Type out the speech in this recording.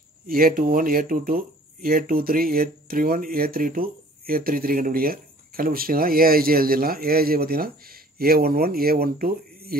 A21, A22, A23, A31, A32, A33 கண்டுபிடிங்க. கண்டுபிடிச்சிட்டிங்கன்னா AIJ எழுதிடலாம். AIJ பார்த்தீங்கன்னா A11, A12.